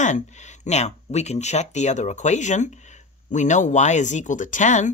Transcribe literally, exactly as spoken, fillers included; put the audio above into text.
Now, we can check the other equation. We know y is equal to ten.